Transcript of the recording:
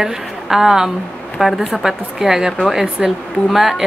El par de zapatos que agarró es el Puma.